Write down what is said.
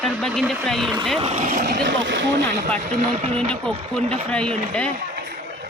ബഗിന്റെ fry ഉണ്ട്. ഇത് കൊക്കൂനാണ്, പട്ടുനൂൽപ്പുഴുവിന്റെ കൊക്കൂണിന്റെ fry ഉണ്ട്.